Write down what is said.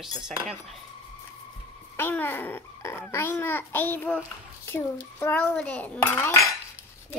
Just a second. I'm able to throw it in, right?